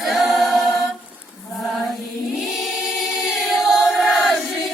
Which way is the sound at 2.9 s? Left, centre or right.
Centre.